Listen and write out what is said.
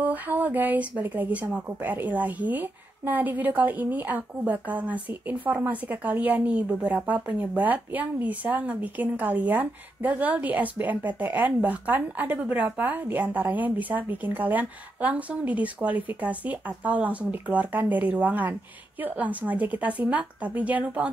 Halo guys, balik lagi sama aku PR Ilahi. Nah, di video kali ini aku bakal ngasih informasi ke kalian nih beberapa penyebab yang bisa ngebikin kalian gagal di SBMPTN, bahkan ada beberapa diantaranya yang bisa bikin kalian langsung didiskualifikasi atau langsung dikeluarkan dari ruangan. Yuk langsung aja kita simak, tapi jangan lupa